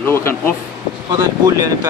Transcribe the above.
اللي هو كان off. هذا ال pole يعني بتاع.